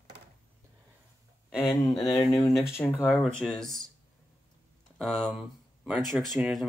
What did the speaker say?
And another new next gen car, which is Martin Truex Jr.'s.